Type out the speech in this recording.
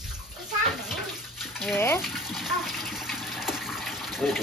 Is that me? Yes.